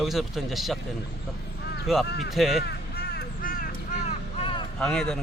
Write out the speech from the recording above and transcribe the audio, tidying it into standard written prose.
여기서부터 이제 시작되는 겁니다. 그 앞 밑에 방해되는.